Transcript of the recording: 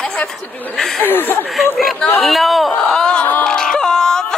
I have to do this. No. No. Oh, Korb.